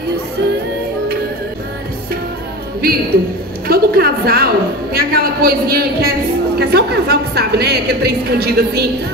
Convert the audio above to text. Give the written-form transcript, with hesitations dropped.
Vitor, todo casal tem aquela coisinha que é só o casal que sabe, né? Aquele trem escondido assim.